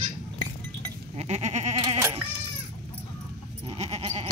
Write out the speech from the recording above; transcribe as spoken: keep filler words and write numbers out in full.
(no speech)